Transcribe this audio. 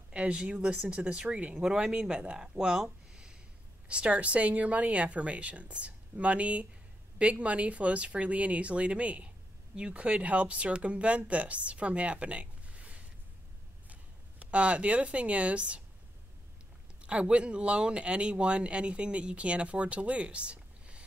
As you listen to this reading. What do I mean by that? Well, start saying your money affirmations. Money, big money flows freely and easily to me. You could help circumvent this from happening. The other thing is, I wouldn't loan anyone anything that you can't afford to lose.